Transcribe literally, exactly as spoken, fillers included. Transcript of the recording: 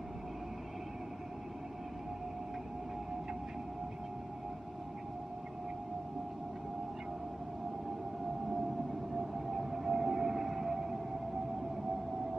(no speech)